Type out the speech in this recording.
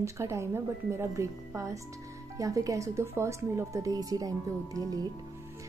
Lunch का time है, but मेरा ब्रेकफास्ट या फिर कह सकते हो first meal of the day इसी टाइम पे होती है लेट।